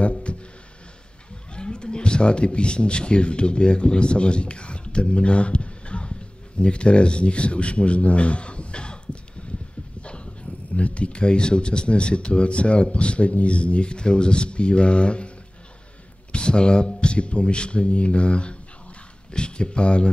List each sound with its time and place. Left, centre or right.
0.0 s music: left
1.5 s speech: left